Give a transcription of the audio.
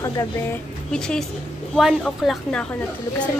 Kagabi, which is 1 o'clock na ako natulog kasi.